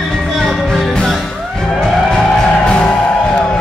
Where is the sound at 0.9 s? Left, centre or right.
Centre.